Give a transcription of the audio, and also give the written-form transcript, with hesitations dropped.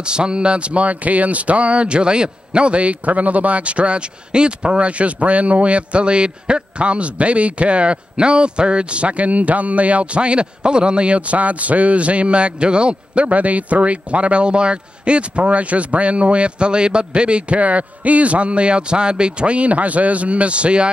Sundance Marquis and Star Julie. Now they curve into the back stretch. It's Precious Bryn with the lead. Here comes Baby Care. Now third, second on the outside. Followed on the outside, Susie McDougal. They're by the three-quarter bell mark. It's Precious Bryn with the lead, but Baby Care, he's on the outside between horses. Missy.